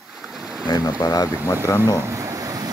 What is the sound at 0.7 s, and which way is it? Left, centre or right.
Speech, left.